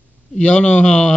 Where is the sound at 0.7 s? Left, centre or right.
Left.